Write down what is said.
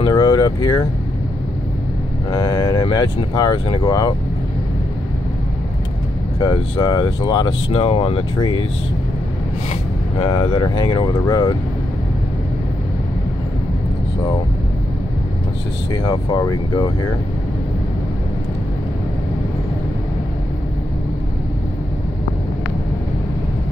The road up here, and I imagine the power is going to go out because there's a lot of snow on the trees that are hanging over the road. So let's just see how far we can go here.